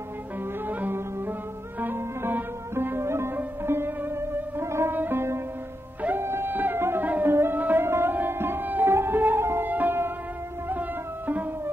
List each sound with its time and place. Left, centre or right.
0.7 s music: right
4.9 s sitar: right
6.0 s music: right
9.7 s music: right